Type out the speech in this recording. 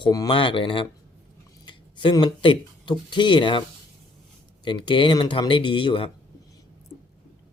คมมากเลยนะครับ ซึ่งมันติดทุกที่นะครับ เหรียญเก๊เนี่ยมันทำได้ดีอยู่ครับ